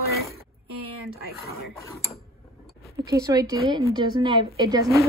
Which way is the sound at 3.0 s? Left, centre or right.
Centre.